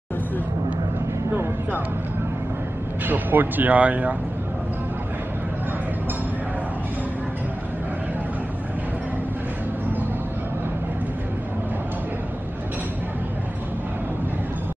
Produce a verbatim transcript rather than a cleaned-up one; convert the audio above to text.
这是什么？肉燥。就好食的啊。